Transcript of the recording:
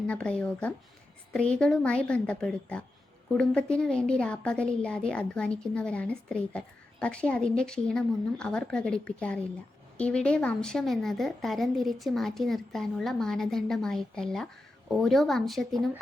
എന്ന പ്രയോഗം സ്ത്രീകളുമായി ബന്ധപ്പെടുത്താം. കുടുംബത്തിനു വേണ്ടി രാപ്പകലില്ലാതെ അധ്വാനിക്കുന്നവരാണ് സ്ത്രീകൾ. പക്ഷേ അതിന്റെ ക്ഷീണമൊന്നും അവർ പ്രകടിപ്പിക്കാറില്ല. ഇവിടെ വംശമെന്നത് തരംതിരിച്ച് മാറ്റിനിർത്താനുള്ള മാനദണ്ഡമായിട്ടല്ല, ഓരോ വംശത്തിനും.